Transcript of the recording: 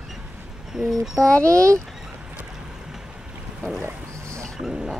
Buddy. And